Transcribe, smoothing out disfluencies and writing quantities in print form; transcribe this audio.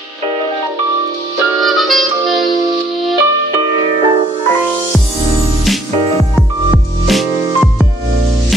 (no speech)